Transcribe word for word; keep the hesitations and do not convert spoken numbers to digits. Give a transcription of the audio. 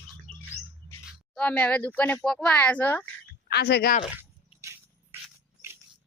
તો અમે હવે દુકાને પોકવા આવ્યા છો. આ છે ગારો.